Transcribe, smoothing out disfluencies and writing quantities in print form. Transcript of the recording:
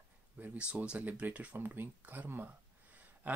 where we souls are liberated from doing karma.